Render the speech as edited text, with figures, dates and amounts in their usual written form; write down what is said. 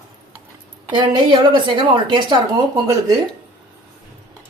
நெய் எவ்வளோ சேர்க்கணுமோ அவ்வளோ டேஸ்ட்டாக இருக்கும் பொங்கலுக்கு.